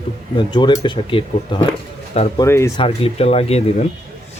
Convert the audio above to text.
একটু জোরে pressure create করতে হয়। তারপরে এই সারক্লিপটা লাগিয়ে দিবেন।